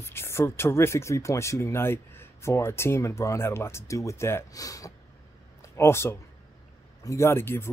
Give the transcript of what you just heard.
For terrific three-point shooting night for our team, and Bron had a lot to do with that. Also, you got to give